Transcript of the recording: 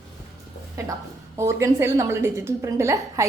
കേട്ടോ. ഓർഗൻസയിൽ നമ്മൾ digital പ്രിന്റിൽ high.